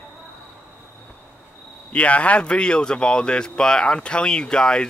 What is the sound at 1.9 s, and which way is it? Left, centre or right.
Speech, left.